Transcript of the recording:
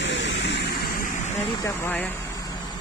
Видовая.